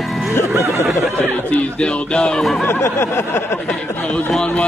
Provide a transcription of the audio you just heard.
JT's dildo. It goes one way.